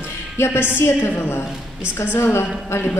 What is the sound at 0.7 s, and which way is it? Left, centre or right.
Speech, left.